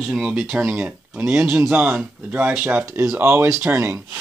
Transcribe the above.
Engine will be turning it. When the engine's on, the drive shaft is always turning.